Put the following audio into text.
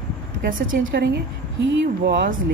तो कैसे चेंज करेंगे? He was.